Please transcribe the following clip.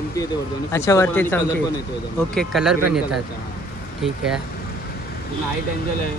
चमकी येते वरती आणि अच्छा, वरती चमकी. पण येतो याच्यामध्ये. ओके, कलर पण येतात. Green colour चा, हा. ठीक आहे. नाईट एंजल आहे.